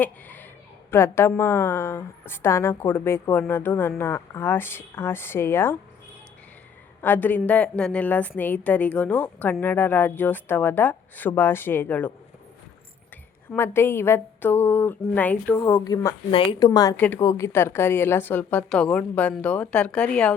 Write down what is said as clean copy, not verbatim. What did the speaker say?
ಪ್ರಥಮ ಸ್ಥಾನ ಕೊಡಬೇಕು ಅನ್ನೋದು ನನ್ನ ಆಶಯ. ಆದ್ದರಿಂದ ನನ್ನೆಲ್ಲ ಸ್ನೇಹಿತರಿಗೂ ಕನ್ನಡ ರಾಜ್ಯೋತ್ಸವದ ಶುಭಾಶಯಗಳು. ಮತ್ತು ಇವತ್ತು ನೈಟು ಮಾರ್ಕೆಟ್ಗೆ ಹೋಗಿ ತರಕಾರಿ ಎಲ್ಲ ಸ್ವಲ್ಪ ತೊಗೊಂಡು ಬಂದು, ತರಕಾರಿ ಯಾವ.